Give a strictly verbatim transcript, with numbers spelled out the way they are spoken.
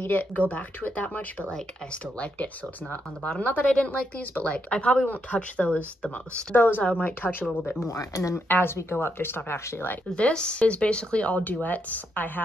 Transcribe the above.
It, go back to it that much, but like I still liked it, so it's not on the bottom. Not that I didn't like these, but like I probably won't touch those the most. Those I might touch a little bit more, and then as we go up, there's stuff I actually like. This is basically all duets I have.